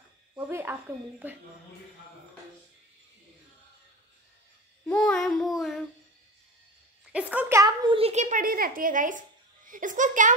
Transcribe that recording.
वो भी आपके मुंह पे। मुंह है, मुंह है। इसको क्या मूली की पड़ी रहती है गाइस, इसको क्या।